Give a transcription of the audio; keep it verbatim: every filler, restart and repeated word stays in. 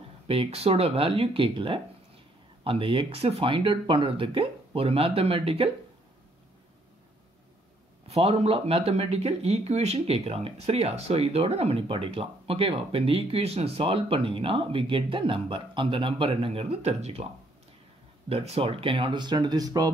இப்போ எக்ஸோட வேல்யூ கேட்கல. அந்த X find out பண்ணுறதுக்கு ஒரு mathematical formula, mathematical equation கேட்குறாங்க, சரியா? ஸோ இதோட நம்ம நிப்பாட்டிக்கலாம், ஓகேவா? இப்போ இந்த ஈக்குவேஷனை சால்வ் பண்ணிங்கன்னா we get the number. அந்த நம்பர் என்னங்கிறது தெரிஞ்சுக்கலாம். That's all. Can you understand this problem?